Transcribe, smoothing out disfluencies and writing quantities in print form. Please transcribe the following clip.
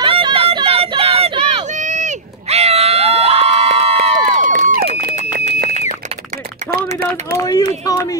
Go, go, go, go! Tommy, that was all you, Tommy.